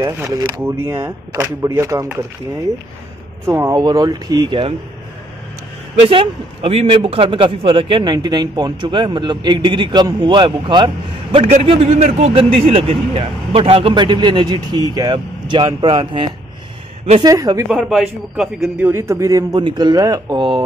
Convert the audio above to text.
है, मतलब ये गोलियां हैं, काफ़ी बढ़िया काम करती हैं ये। तो हाँ ओवरऑल ठीक है। वैसे अभी मेरे बुखार में काफ़ी फ़र्क है, 99 पहुंच चुका है, मतलब 1 डिग्री कम हुआ है बुखार। बट गर्मी अभी भी मेरे को गंदी सी लग रही है, बट हाँ कंपैरेटिवली एनर्जी ठीक है, अब जान प्राण है। वैसे अभी बाहर बारिश भी काफ़ी गंदी हो रही है, तभी रेनबो निकल रहा है। और।